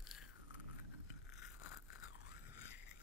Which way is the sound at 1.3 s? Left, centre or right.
Left.